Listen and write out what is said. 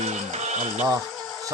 Allah.